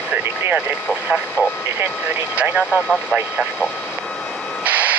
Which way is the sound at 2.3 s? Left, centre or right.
Right.